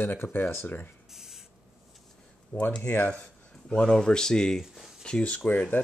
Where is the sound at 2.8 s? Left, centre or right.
Left.